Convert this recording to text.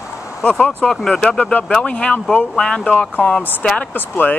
Hello folks, welcome to www.bellinghamboatland.com static display.